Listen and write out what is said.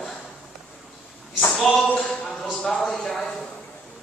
He spoke on those Baalei Gaiva.